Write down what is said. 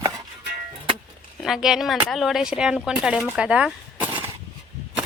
నాకేమంతా లోడేసిరే అనుకుంటాడేమో కదా.